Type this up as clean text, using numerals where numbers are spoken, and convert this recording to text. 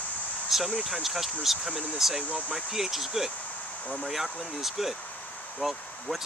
So many times customers come in and they say, well, my pH is good, or my alkalinity is good. Well, what